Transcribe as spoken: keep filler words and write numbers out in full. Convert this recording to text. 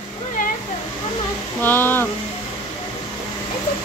Ah.